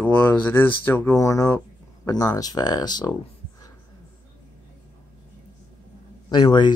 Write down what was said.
Was. It is still going up, but not as fast. So anyways.